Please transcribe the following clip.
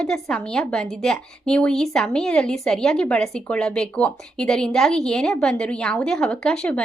ಸಮಯ ಬಂದಿದೆ. ನೀವು ಈ ಸಮಯದಲ್ಲಿ ಸರಿಯಾಗಿ ಬಳಸಿಕೊಳ್ಳಬೇಕು. ಇದರಿಂದಾಗಿ ಏನೇ ಬಂದರೂ, ಯಾವುದೇ ಅವಕಾಶ.